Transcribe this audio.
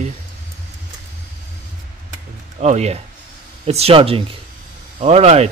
Oh yeah, it's charging. All right.